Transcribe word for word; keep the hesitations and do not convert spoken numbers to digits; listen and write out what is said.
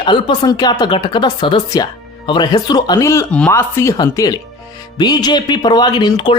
ಅಲ್ಪಸಂಖ್ಯಾತ ಘಟಕದ ಸದಸ್ಯ. ಅವರ ಹೆಸರು ಅನಿಲ್ ಮಾಸಿಹ್ ಅಂತೇಳಿ. ಬಿಜೆಪಿ ಪರವಾಗಿ ನಿಂತ್ಕೊಳ್ಳ.